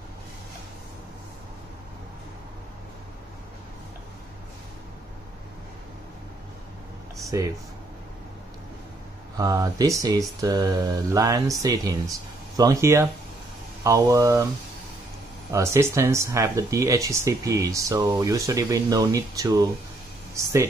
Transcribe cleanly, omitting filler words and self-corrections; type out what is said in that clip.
Save. This is the LAN settings. From here, our systems have the DHCP, so usually we no need to set.